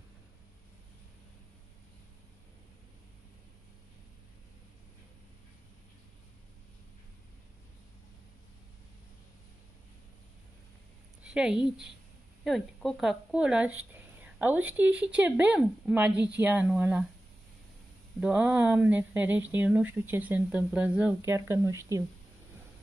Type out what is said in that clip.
Și aici, ia uite, Coca-Cola, auzi, știe și ce bem magicianul ăla. Doamne ferește, eu nu știu ce se întâmplă, zău, chiar că nu știu.